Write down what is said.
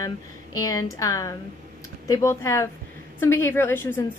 And they both have some behavioral issues in